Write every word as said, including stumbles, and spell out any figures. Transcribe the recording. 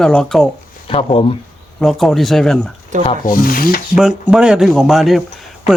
รอเก้า ครับผม รอเก้าที่ใส่แว่นน่ะ ครับผม เบิ่งบ่ได้ดึงออกมานี่เปิด